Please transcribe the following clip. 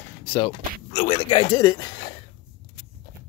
So the way the guy did it,